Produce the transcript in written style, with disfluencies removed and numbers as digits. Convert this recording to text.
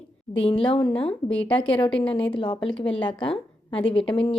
దీనిలో ఉన్న beta carotene అనేది లోపలికి వెళ్ళాక అది విటమిన్.